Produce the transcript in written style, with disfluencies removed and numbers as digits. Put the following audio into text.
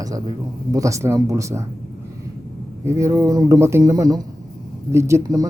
Sabi ko, butas lang ang bulsa. Eh, pero nung dumating naman, no, legit naman.